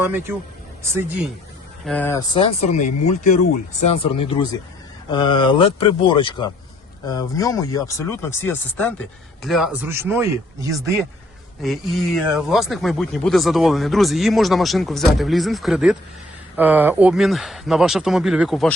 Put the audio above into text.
Пам'яттю сидінь. Сенсорний мультируль. Сенсорний, друзі. LED-приборочка. В ньому є абсолютно всі асистенти для зручної їзди. І власник майбутній буде задоволений. Друзі, її можна машинку взяти в лізинг, в кредит, обмін на ваш автомобіль, викуп ваш.